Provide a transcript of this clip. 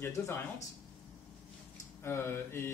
Il y a deux variantes. Et